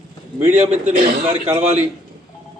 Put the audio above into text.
Media మిత్రులు ఒకసారి కలవాలి.